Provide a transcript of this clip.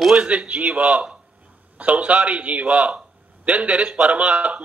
Who is this Jiva? Samsari Jiva. Then there is Paramatma.